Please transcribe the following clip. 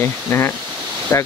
นะฮะแต่